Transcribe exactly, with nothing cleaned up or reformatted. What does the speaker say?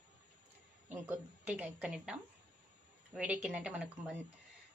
ఇంకొద్దిగా ఎక్కనిద్దాం. వేడెక్కిందంటే మనకు మన్.